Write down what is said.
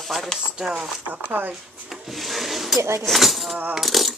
I'll probably get like a.